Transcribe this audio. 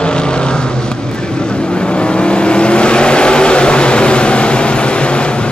Number 5.